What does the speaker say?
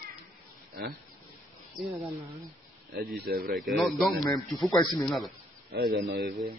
Hein? Elle dit c'est vrai. Non, donc, mais tu fais quoi ici maintenant là? Elle.